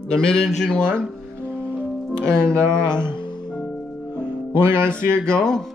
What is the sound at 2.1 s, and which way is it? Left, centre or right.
Speech, left.